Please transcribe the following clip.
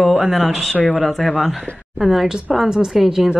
And then I'll just show you what else I have on. And then I just put on some skinny jeans.